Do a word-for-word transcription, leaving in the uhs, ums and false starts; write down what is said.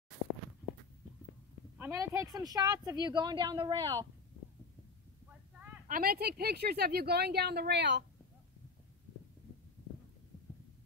I'm gonna take some shots of you going down the rail. What's that? I'm gonna take pictures of you going down the rail.